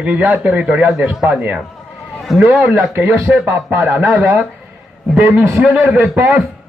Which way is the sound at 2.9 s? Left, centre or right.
Right.